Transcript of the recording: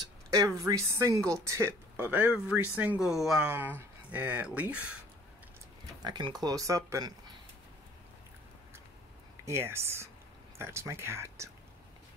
Every single tip of every single leaf. I can close up and yes, that's my cat.